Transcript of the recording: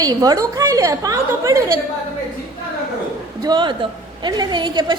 વડું ખાઈ લે, પાવ તો પડ્યું રે. તમે ચિંતા ના કરો. જો તો એટલે તો એ કે પછી.